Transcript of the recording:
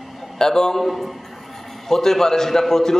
এবং হতে পারে সেটা প্রতিরোধ।